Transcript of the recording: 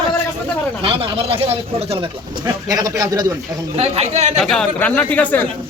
না না, আমার রাখেন, আমি পুরোটা চালাবো একলা। 1000 টাকা দিবেন এখন। চাচা, রান্না ঠিক আছে?